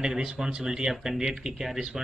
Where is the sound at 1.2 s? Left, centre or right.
Centre.